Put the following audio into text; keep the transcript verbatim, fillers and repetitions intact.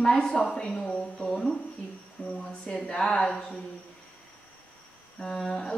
Mais sofrem no outono, que com ansiedade. Uh,